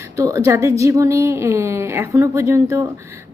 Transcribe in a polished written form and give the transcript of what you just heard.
তো যাদের জীবনে এখনও পর্যন্ত